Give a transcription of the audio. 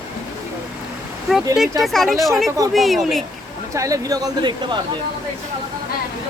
প্রত্যেকটা কালেকশনই খুবই ইউনিক। আপনি চাইলে ভিডিও কল দিয়ে দেখতে পারবেন।